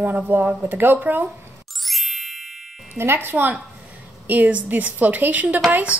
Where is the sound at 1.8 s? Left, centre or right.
Centre.